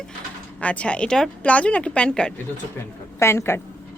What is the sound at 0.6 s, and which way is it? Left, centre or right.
Speech, left.